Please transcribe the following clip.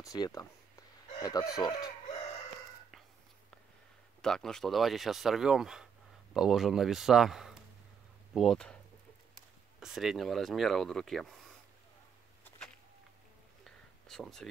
Цвета этот сорт. Так, ну что, давайте сейчас сорвем, положим на веса. Плод среднего размера вот в руке. Солнце.